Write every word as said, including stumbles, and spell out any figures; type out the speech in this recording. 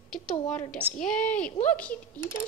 Get the water down. Yay! Look, he, he does.